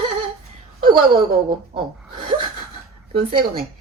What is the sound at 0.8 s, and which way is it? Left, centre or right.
Speech, centre.